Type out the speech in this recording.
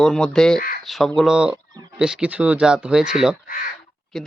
ওর মধ্যে সবগুলো বেশ কিছু জাত হয়েছিল, কিন্তু।